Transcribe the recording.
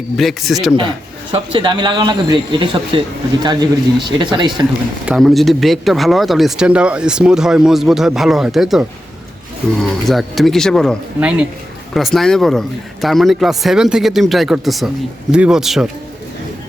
Break সিস্টেমটা। হ্যাঁ, সবচেয়ে দামি লাগানো লাগে ব্রেক, এটা সবচেয়ে আর কি কার্যকরী জিনিস, এটা ছাড়া স্ট্যান্ড হবে না। তার মানে যদি ব্রেকটা ভালো হয় তাহলে স্ট্যান্ডটা স্মুথ হয়, মজবুত হয়, ভালো হয়, তাই তো? যাক, তুমি কিসে পড়ো? নাইনে। ক্লাস 9-এ পড়ো, তার মানে ক্লাস 7 থেকে তুমি ট্রাই করতেছো, 2 বছর।